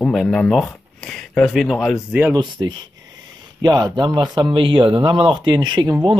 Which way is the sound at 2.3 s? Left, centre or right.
Right.